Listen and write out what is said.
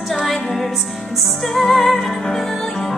Diners and stared at a million.